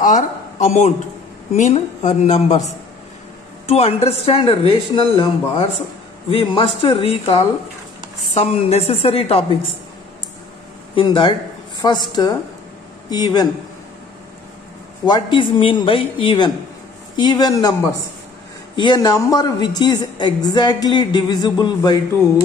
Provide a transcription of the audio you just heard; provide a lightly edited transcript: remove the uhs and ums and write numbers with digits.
Or amount mean numbers. To understand rational numbers, we must recall some necessary topics. In that, first, even. What is mean by even? Even numbers. A number which is exactly divisible by 2.